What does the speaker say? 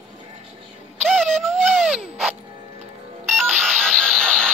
Jaden wins!